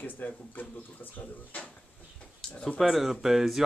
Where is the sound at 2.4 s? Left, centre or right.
Centre.